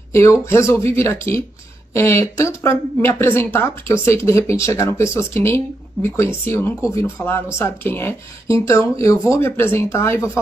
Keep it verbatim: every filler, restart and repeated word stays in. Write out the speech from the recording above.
Eu resolvi vir aqui, é, tanto para me apresentar, porque eu sei que de repente chegaram pessoas que nem me conheciam, nunca ouviram falar, não sabem quem é. Então eu vou me apresentar e vou falar.